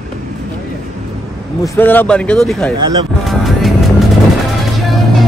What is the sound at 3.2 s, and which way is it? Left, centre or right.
Music, centre.